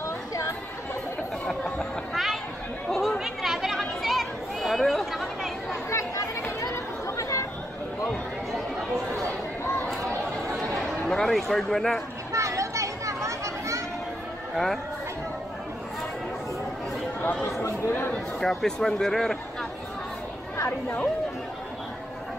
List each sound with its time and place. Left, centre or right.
1.5 s chatter: centre
3.2 s chatter: centre
5.7 s chatter: left
10.7 s a sound: centre
11.1 s speech: centre
12.3 s children playing: right
14.5 s speech: centre
17.2 s chatter: left
17.6 s chatter: left
18.4 s speech: centre
20.5 s speech: left